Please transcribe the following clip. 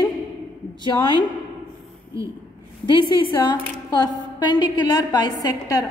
Join E. This is a perpendicular bisector.